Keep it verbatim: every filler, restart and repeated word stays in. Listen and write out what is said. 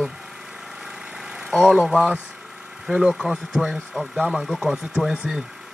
All of us, fellow constituents of Damongo constituency.